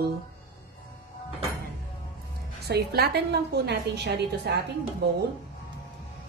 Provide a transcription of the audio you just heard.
So, i-flatten lang po natin siya dito sa ating bowl.